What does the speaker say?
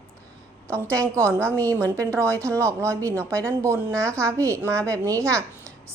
ต้องแจ้งก่อนว่ามีเหมือนเป็นรอยถลอกรอยบิ่นออกไปด้านบนนะคะพี่มาแบบนี้ค่ะ